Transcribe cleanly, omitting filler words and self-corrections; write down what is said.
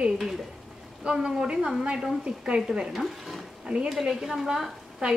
ഗ്രേവിയുണ്ട്. ഇതൊന്നും കൂടി നന്നായിട്ടൊന്ന് തിക്കായിട്ട് വരണം. അല്ലെങ്കിൽ ഇതിലേക്ക് നമ്മൾ ആ തൈര്.